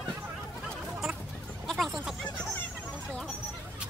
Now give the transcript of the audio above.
Let's go and see inside.